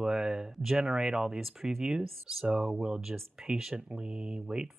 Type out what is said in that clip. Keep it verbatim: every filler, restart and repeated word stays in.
uh, generate all these previews. So we'll just patiently wait.